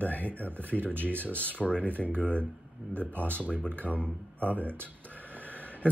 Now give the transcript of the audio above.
the feet of Jesus for anything good that possibly would come of it. And